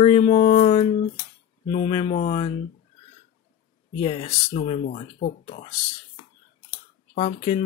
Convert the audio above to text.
Furrymon, Numemon, yes, Numemon, Puktos. Pumpkin.